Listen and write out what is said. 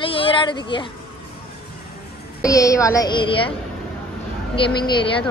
ये राइड दिखी है। तो ये वाला एरिया है, गेमिंग एरिया।